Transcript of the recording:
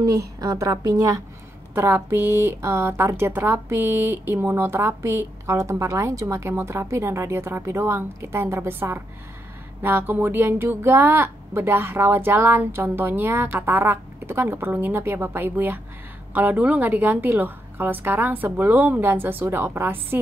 Nih terapinya, terapi target terapi, imunoterapi. Kalau tempat lain cuma kemoterapi dan radioterapi doang, kita yang terbesar. Nah, kemudian juga bedah rawat jalan, contohnya katarak, itu kan nggak perlu nginep ya Bapak Ibu ya. Kalau dulu nggak diganti loh, kalau sekarang sebelum dan sesudah operasi.